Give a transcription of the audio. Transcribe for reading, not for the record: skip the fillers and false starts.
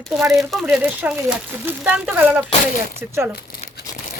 তোমার এরকম রেডের সঙ্গে যাচ্ছে, দুর্দান্ত কালার অপশানে যাচ্ছে। চলো।